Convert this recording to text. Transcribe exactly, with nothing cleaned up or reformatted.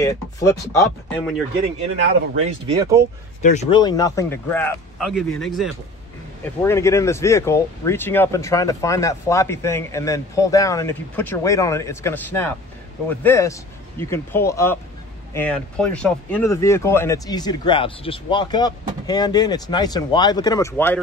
It flips up, and when you're getting in and out of a raised vehicle, there's really nothing to grab. I'll give you an example. If we're gonna get in this vehicle, reaching up and trying to find that flappy thing and then pull down, and if you put your weight on it, it's gonna snap. But with this, you can pull up and pull yourself into the vehicle, and it's easy to grab. So just walk up, hand in, it's nice and wide. Look at how much wider